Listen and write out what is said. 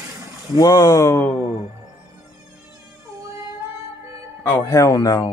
Whoa. Oh, hell no.